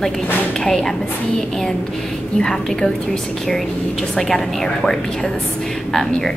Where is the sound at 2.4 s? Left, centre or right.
Centre.